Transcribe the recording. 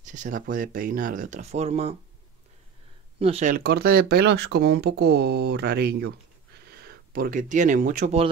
Si se la puede peinar de otra forma. No sé, el corte de pelo es como un poco rarillo, porque tiene mucho por